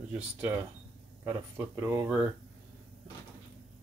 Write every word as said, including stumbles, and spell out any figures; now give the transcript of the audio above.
I just uh, gotta flip it over.